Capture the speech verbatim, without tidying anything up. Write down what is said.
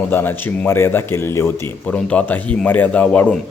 अनुदानाची मर्यादा केलेली होती, परंतु आता ही मर्यादा वाढून.